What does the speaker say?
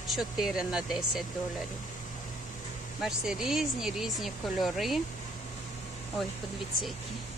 4 на 10 доларів. Бачите, різні, різні кольори. Ой, подивіться, які.